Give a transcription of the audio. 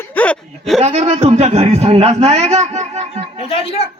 इथं काय करणार? तुमच्या घरी संडास नाही आहे का? जा तिकडं.